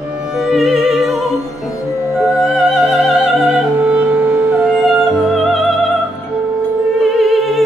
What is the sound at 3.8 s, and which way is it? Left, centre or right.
Music, right.